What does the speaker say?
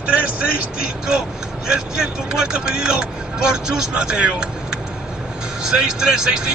3, 6, 5 y el tiempo muerto pedido por Chus Mateo. 6-3, 6-5.